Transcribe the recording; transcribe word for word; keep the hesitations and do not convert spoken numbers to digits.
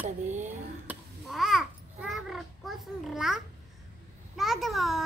అది. కూర్చుండ్రా.